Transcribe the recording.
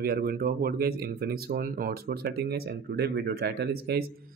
We are going to talk about guys Infinix phone hotspot setting guys, and today video title is guys